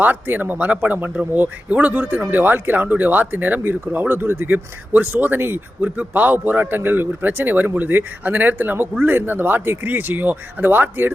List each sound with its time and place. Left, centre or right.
0.0 s speech: right